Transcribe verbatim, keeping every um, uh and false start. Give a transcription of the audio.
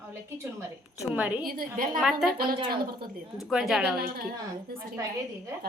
ಅವಲಕ್ಕಿ ಚುನ್ಮರಿ. ಚುಮ್ಮರಿ. ಇದು ಬೆಲ್ಲ ಮತ್ತೆ? ಚಂದ ಬರ್ತದ್ಲಿ ಇದು. ಗೊಂಜಾಳ ಅವಲಕ್ಕಿ. ಇದು ಸರಿ. ಅಷ್ಟಾಗ್ಯದ ಈಗ.